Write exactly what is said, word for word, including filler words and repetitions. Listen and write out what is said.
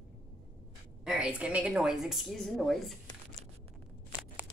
All right, it's gonna make a noise. Excuse the noise.